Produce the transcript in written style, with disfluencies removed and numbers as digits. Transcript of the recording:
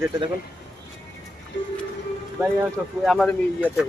গেটটা দেখুন ভাই, আমার ইয়েতে।